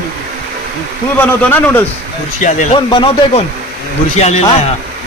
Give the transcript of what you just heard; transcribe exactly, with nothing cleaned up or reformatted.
तू बनवतो ना नूडल्स? बुरशी आलेला. कोण बनवतोय कोण? बुरशी आलेला आहे हा.